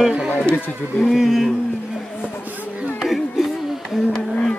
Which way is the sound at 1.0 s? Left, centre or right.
Centre.